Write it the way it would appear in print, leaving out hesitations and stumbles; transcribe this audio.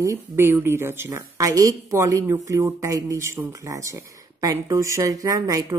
બેવડી રચના. આ એક પોલીન્યુક્લિયોટાઇડની શૃંખલા છે. Pentose શર્કરા, nitro.